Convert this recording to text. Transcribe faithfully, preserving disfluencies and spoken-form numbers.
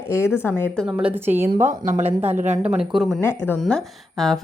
ഏത് സമയത്ത് നമ്മളിത് ചെയ്യുമ്പോൾ നമ്മളെന്തായാലും രണ്ട് മണിക്കൂർ മുന്നേ ഇതൊന്ന്.